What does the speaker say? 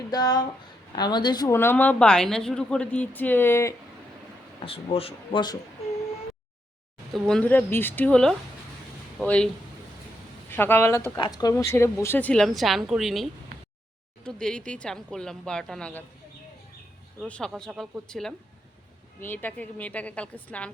দাও, আমাদের সোনামা বায়না শুরু করে দিয়েছে। আসো, বসো বসো। তো বন্ধুরা, বৃষ্টি হলো, ওই সকালবেলা তো কাজকর্ম সেরে বসেছিলাম, চান করিনি, একটু দেরিতেই চান করলাম 12টা নাগাদ। রোজ সকাল সকাল করছিলাম। মেয়েটাকে কালকে স্নান।